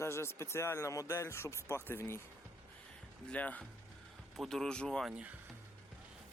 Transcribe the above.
Даже спеціальна модель, щоб спати в ній для подорожування.